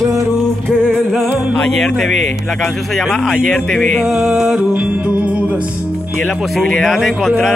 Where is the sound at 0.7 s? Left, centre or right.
Centre.